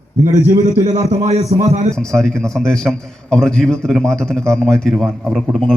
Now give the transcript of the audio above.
നിങ്ങളുടെ ജീവിതത്തിൽ യഥാർത്ഥമായ സമാധാനം സംസാരിക്കുന്ന സന്ദേശം അവരുടെ ജീവിതത്തിലൊരു മാറ്റത്തിന് കാരണമായി തീരുവാൻ, അവരുടെ കുടുംബങ്ങൾ.